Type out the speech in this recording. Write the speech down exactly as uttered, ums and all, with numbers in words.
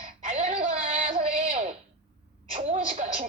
바르는 거는 선생님 좋은 습관.